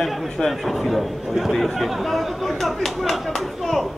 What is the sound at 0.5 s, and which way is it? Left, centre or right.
Speech, centre.